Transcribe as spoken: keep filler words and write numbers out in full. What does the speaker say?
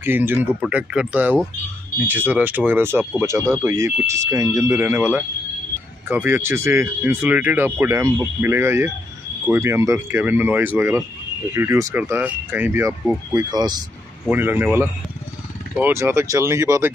कि इंजन को प्रोटेक्ट करता है, वो नीचे से रस्ट वगैरह से आपको बचाता है। तो ये कुछ इसका इंजन भी रहने वाला है, काफ़ी अच्छे से इंसुलेटेड आपको डैम मिलेगा ये। कोई भी अंदर कैबिन में नॉइज़ वगैरह रिड्यूस करता है, कहीं भी आपको कोई ख़ास वो नहीं लगने वाला। और जहाँ तक चलने की बात है।